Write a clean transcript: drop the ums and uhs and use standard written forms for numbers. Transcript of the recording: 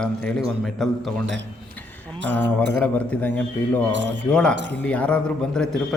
ಅಂತ ಹೇಳಿ ಒಂದು ಮೆಟಲ್ ತೊಗೊಂಡೆ. ಹೊರಗಡೆ ಬರ್ತಿದ್ದಂಗೆ ಪೀಲು ಜೋಳ. ಇಲ್ಲಿ ಯಾರಾದರೂ ಬಂದರೆ ತಿರುಪತಿ.